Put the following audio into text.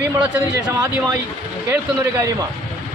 മുളച്ചതിന് ശേഷം ആദ്യമായി കേൾക്കുന്നൊരു കാര്യമാണ്.